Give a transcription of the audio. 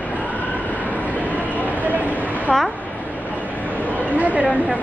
Huh? No, they don't have.